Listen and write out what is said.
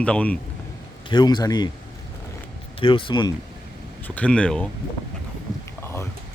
아름다운 개웅산이 되었으면 좋겠네요.